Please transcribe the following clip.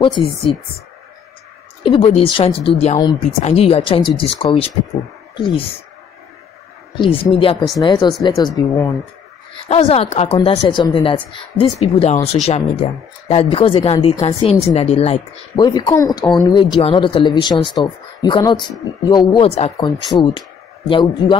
What is it? Everybody is trying to do their own bit, and you are trying to discourage people. Please, please, media person, let us be warned. That was how Akanda said something, that these people that are on social media, that because they can say anything that they like, but if you come on radio and other television stuff, you cannot, your words are controlled. You